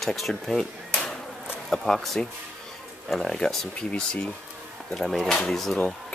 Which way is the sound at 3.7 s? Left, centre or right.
Centre.